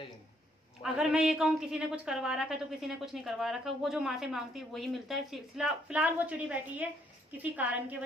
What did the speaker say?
अगर मैं ये कहूँ किसी ने कुछ करवा रखा है तो किसी ने कुछ नहीं करवा रखा, वो जो माँ से मांगती है वही मिलता है। फिलहाल वो चिड़ी बैठी है किसी कारण के।